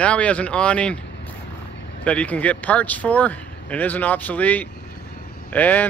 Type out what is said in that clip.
Now he has an awning that he can get parts for and isn't obsolete, and